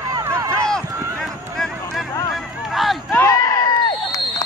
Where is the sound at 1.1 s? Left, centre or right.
Centre.